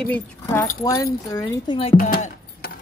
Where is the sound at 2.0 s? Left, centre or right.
Left.